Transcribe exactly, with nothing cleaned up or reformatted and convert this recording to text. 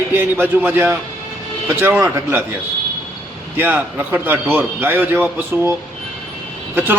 આઈટીઆઈની બાજુમાં જ્યાં કચરાઓના ઢગલા થયા છે, ત્યાં રખડતા ઢોર, ગાયો જેવા પશુઓ કચરો.